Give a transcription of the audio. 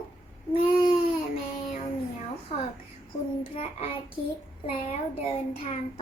แม่แมวเหมียวขอบคุณพระอาทิตย์แล้วเดินทาง